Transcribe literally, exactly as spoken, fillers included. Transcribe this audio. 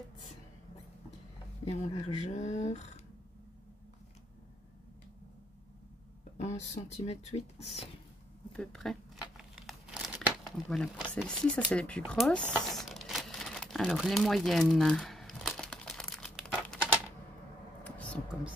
Et en largeur, un centimètre huit à peu près. Donc voilà pour celle-ci, ça c'est les plus grosses. Alors les moyennes sont comme